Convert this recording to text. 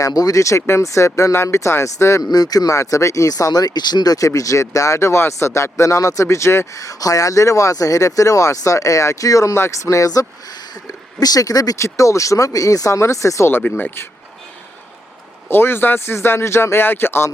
Yani bu videoyu çekmemin sebeplerinden bir tanesi de mümkün mertebe insanların içini dökebileceği, derdi varsa dertlerini anlatabileceği, hayalleri varsa, hedefleri varsa eğer ki yorumlar kısmına yazıp bir şekilde bir kitle oluşturmak ve insanların sesi olabilmek. O yüzden sizden ricam eğer ki